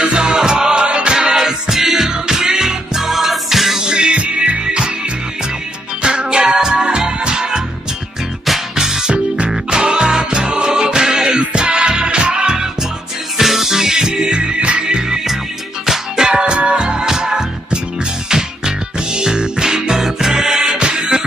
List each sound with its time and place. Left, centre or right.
0.0 s music: right
1.3 s music: centre
3.0 s music: centre
3.8 s music: right
6.0 s music: right
8.7 s music: centre; by 12.5 s right
13.4 s music: centre
14.1 s music: right
15.8 s music: centre
16.3 s music: right
19.6 s music: centre
20.8 s music: right